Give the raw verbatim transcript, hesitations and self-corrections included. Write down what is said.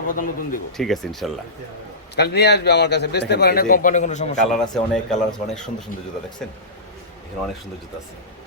নতুন দিব। ঠিক আছে, ইনশাল্লাহ। কাল নিয়ে আসবে আমার কাছে, বেচতে পারে না কোম্পানি কোনো সমস্যা। কালার আছে অনেক, কালার আছে অনেক, সুন্দর সুন্দর জুতা দেখছেন, এখানে অনেক সুন্দর জুতা আছে।